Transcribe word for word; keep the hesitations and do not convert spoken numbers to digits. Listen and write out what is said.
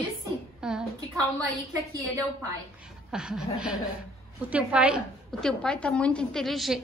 Disse Ah. que calma aí, que aqui ele é o pai. O teu pai, o teu pai tá muito inteligente.